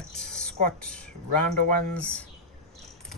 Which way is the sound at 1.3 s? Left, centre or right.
Left.